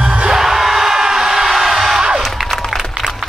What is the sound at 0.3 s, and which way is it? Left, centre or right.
Music, centre.